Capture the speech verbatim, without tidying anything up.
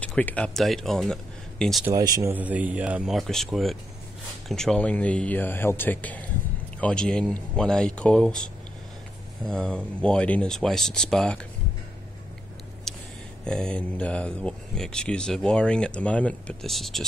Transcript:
A quick update on the installation of the uh, microsquirt controlling the uh, Haltech I G N one A coils, um, wired in as wasted spark, and uh, excuse the wiring at the moment, but this is just